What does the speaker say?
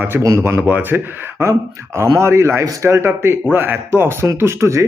আছে, বন্ধুবান্ধব আছে। হ্যাঁ, আমার এই লাইফস্টাইলটাতে ওরা এত অসন্তুষ্ট যে।